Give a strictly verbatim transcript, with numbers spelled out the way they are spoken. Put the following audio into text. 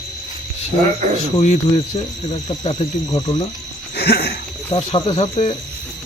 সে শহীদ হয়েছে, এটা একটা প্যাথেটিক ঘটনা। তার সাথে সাথে।